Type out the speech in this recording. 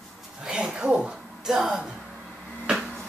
Okay, cool. Done.